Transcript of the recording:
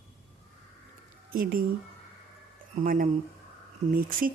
ఇది మనం మిక్సీ.